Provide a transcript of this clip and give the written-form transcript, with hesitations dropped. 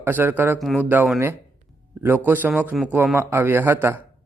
અસરકારક મુદ્દાઓને લોકો સમક્ષ મૂકવામાં આવ્યા હતા.